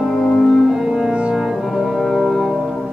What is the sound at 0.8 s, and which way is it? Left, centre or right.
Music, centre.